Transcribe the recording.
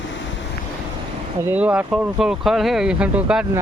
હજી આ થોડું થોડું ખડ છે, એ સંટું કાઢી.